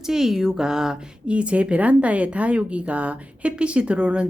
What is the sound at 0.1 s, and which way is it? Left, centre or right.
Speech, centre.